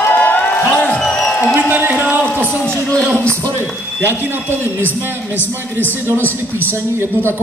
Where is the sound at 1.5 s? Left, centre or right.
Right.